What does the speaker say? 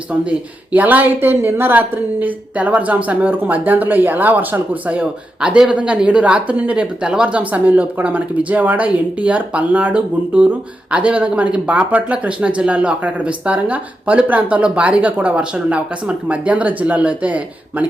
కనిపిస్తుంది. ఎలా అయితే నిన్న రాత్రి నుండి తెల్లవారుజాము సమయం వరకు మధ్యాంధ్రలో ఎలా వర్షాలు కురిశాయో అదేవిధంగా నేడు రాత్రి నుండి రేపు తెల్లవారుజాము సమయంలో కూడా మనకి విజయవాడ, ఎన్టీఆర్, పల్నాడు, గుంటూరు, అదేవిధంగా మనకి బాపట్ల, కృష్ణా జిల్లాల్లో అక్కడక్కడ విస్తారంగా పలు ప్రాంతాల్లో భారీగా కూడా వర్షాలు ఉండే అవకాశం మనకి మధ్యాంధ్ర జిల్లాల్లో అయితే మనకి.